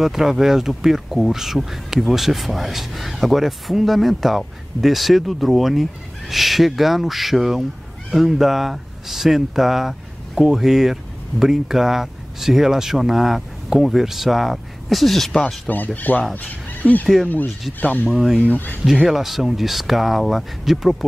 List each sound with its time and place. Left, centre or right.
0.0 s speech: centre
15.7 s speech: left
18.0 s speech: centre